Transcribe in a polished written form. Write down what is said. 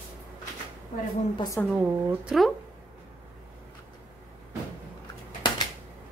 Agora, vamos passar no outro.